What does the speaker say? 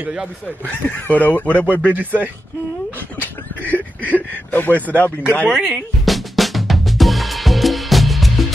Y'all be safe. What that boy Benji say? That boy said that'll be good morning.